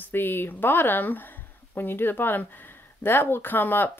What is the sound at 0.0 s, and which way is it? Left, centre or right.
Speech, left.